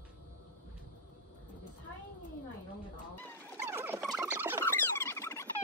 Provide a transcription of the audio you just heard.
이게 사인이나 이런 게 나와.